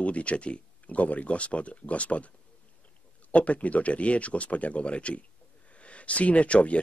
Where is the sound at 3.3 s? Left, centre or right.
Left.